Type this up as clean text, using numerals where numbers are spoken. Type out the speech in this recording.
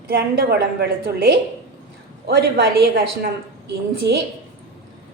2 കുടം വെളുത്തുള്ളി, ഒരു വലിയ കഷ്ണം ഇഞ്ചി.